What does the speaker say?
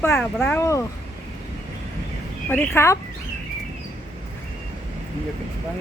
Bravo. สวัสดีครับ.